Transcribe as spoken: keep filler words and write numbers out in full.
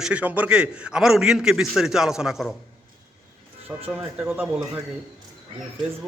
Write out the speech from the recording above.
সে সম্পর্কে আমার অডিয়েন্সকে বিস্তারিত আলোচনা করো। সবসময় একটা কথা বলে থাকি যে ফেসবুক।